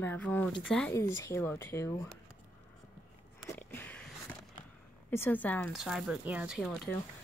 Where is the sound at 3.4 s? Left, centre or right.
Centre.